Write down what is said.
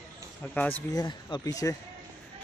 आकाश भी है और पीछे।